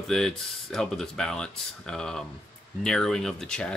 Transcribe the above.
Help with its balance, narrowing of the chassis.